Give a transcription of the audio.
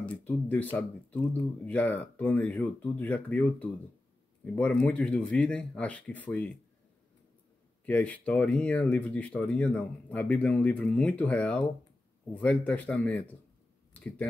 De tudo, Deus sabe de tudo, já planejou tudo, já criou tudo. Embora muitos duvidem, acho que foi que é historinha, livro de historinha, não. A Bíblia é um livro muito real. O Velho Testamento, que tem